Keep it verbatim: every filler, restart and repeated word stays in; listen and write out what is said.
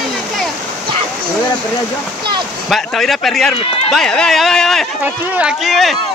Va, te voy a ir a perrearme. Vaya, vaya, vaya, vaya. Aquí, aquí, ve.